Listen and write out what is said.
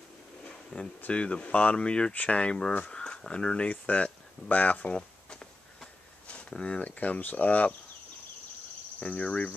Into the bottom of your chamber underneath that baffle, and then it comes up, and your